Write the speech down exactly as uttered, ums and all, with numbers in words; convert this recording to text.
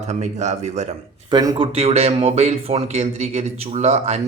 പ്രാഥമിക വിവരം. പെൺകുട്ടിയുടെ മൊബൈൽ ഫോൺ കേന്ദ്രീകരിച്ചുള്ള.